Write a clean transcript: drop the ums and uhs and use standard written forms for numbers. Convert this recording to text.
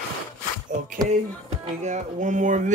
Okay, we got one more.